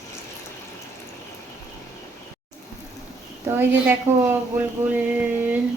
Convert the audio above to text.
তো এই যে দেখো গুলগুল।